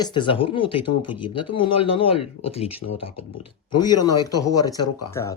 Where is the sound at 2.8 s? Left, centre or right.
Left.